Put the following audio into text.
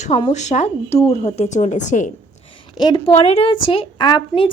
সমস্যা দূর হতে চলেছে। এরপরে রয়েছে আপনি।